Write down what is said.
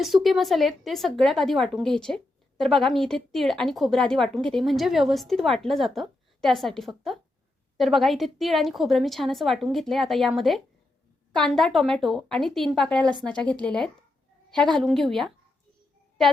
सुके मसाले आहेत ते सगळ्यात आधी वाटून घ्यायचे. तर बघा, मी इथे तीळ आणि खोबरं आधी वाटून घेते, म्हणजे व्यवस्थित वाटलं जातं त्यासाठी फक्त. तर बघा, इथे तीळ आणि खोबरं मी छान असं वाटून घेतले. आता यामध्ये कांदा, टोमॅटो आणि 3 पाकळ्या लसणाच्या घेतलेल्या आहेत, ह्या घालून घेऊया.